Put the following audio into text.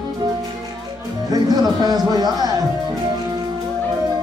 J Dilla fans, where y'all at?